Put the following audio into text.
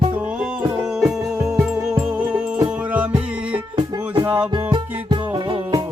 তোর আমি বুঝাবো কি?